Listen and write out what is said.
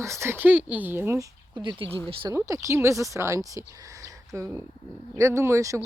Ось такий і є. Ну, куди ти дінешся? Ну, такі ми засранці. Я думаю, що.